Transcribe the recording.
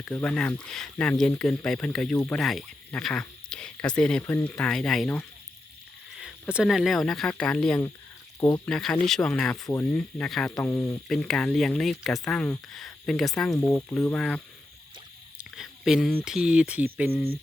เกิดว่าน้ำเย็นเกินไปเพิ่นก็อยู่บ่ได้นะคะ ก็สิเฮ็ดให้เพิ่นตายได้เนาะ เพราะฉะนั้นแล้วนะคะ การเลี้ยงกบนะคะ ในช่วงหน้าฝนนะคะ ต้องเป็นการเลี้ยงในกระสัง เป็นกระสังบก หรือว่าเป็นที่ที่เป็น